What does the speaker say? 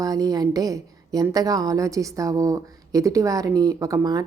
అంటే ఎంతగా ఆలోచిస్తావో, ఎదుటివారిని ఒక మాట.